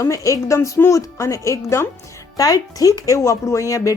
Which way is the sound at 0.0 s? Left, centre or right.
Left.